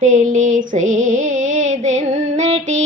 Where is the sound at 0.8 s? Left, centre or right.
Right.